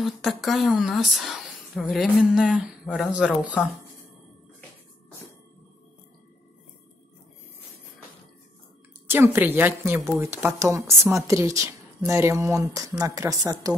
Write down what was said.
Вот такая у нас временная разруха. Тем приятнее будет потом смотреть на ремонт, на красоту.